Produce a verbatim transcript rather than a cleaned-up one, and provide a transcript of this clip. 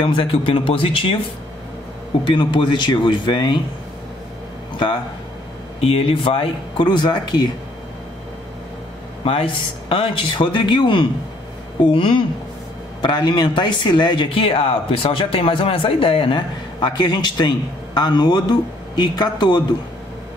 Temos aqui o pino positivo. O pino positivo vem, tá? E ele vai cruzar aqui. Mas antes, Rodrigo, um. O um, para alimentar esse L E D aqui, ah, o pessoal já tem mais ou menos a ideia, né? Aqui a gente tem anodo e catodo.